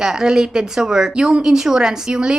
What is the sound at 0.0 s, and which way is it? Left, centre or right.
A woman's voice, centre.